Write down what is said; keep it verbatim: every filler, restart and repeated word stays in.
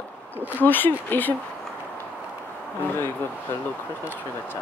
구십, 이십. 근데 이거 별로 크리스마스 트리가.